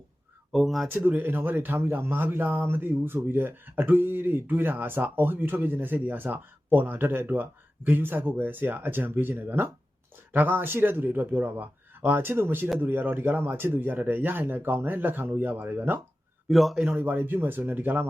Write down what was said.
ဟိုငါချစ်သူတွေအိမ်ထောင်ဖက်တွေထားမိတာမားပြီလားမသိဘူးဆိုပြီးတဲ့အတွေးတွေတွေးတာအစအော်ဟစ်ပြီးထွက်ပြေးချင်တဲ့စိတ်တွေအစပေါ်လာတတ်တဲ့အတွက်ဂရုစိုက်ဖို့ပဲဆရာအကြံပေးချင်တယ်ဗျာနော်။ဒါကရှိတဲ့သူတွေအတွက်ပြောတာပါ။ဟာချစ်သူမရှိတဲ့သူတွေကတော့ဒီကာလမှာချစ်သူရတတ်တယ်ရဟင်လည်းကောင်းတယ်လက်ခံလို့ရပါတယ်ဗျာနော်။ပြီးတော့အိမ်ထောင်တွေဘာတွေပြုမယ်ဆိုရင်လည်းဒီကာလမှာ